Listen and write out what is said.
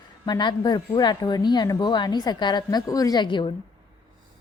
मनात भरपूर आठवणी, अनुभव आणि सकारात्मक ऊर्जा घेऊन.